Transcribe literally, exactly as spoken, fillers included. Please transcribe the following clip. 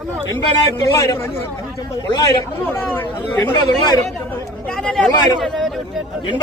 എൺപതിനായിരത്തി തൊള്ളായിരം, തൊള്ളായിരം, എൺപത്, തൊള്ളായിരം, തൊള്ളായിരം. എൺപത്.